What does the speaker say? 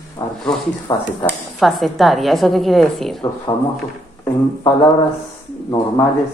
Artrosis facetaria. Facetaria, ¿eso qué quiere decir? Los famosos, en palabras normales,